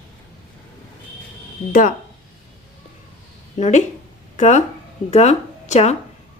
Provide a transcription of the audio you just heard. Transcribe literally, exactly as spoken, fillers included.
The. ನೋಡಿ, ಕ, ಗ, ಚ.